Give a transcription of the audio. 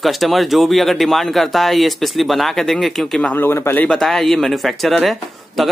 Customer जो भी अगर डिमांड करता है ये स्पेशली बना के देंगे, क्योंकि हम लोगों ने पहले ही बताया ये मैन्युफैक्चरर है। तो अगर